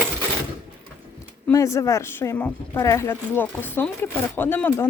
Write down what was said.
Ми завершуємо перегляд блоку сумки, переходимо до